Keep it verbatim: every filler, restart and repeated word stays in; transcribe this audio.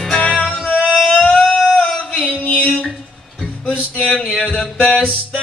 Found love in you was damn near the best.